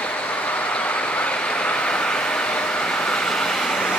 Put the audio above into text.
(no speech)